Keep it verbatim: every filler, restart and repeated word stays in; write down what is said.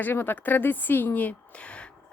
Скажімо так, традиційні.